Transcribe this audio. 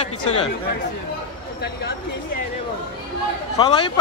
O que você quer? Tá ligado que ele é, né, mano? Fala aí, pai.